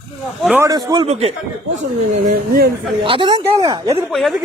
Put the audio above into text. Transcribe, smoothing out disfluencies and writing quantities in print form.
Load school book. அதுதான் கேளுங்க. எதுக்கு?